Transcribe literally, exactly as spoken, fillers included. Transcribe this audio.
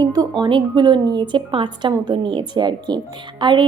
কিন্তু অনেকগুলো নিয়েছে, পাঁচটা মতো নিয়েছে আর কি। আর এই।